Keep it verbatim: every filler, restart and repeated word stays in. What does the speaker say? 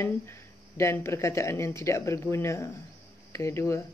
Dan perkataan yang tidak berguna. Kedua.